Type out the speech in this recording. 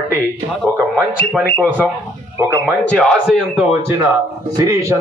ఒక మంచి పని కోసం, ఒక మంచి ఆశయంతో వచ్చిన శిరీష్.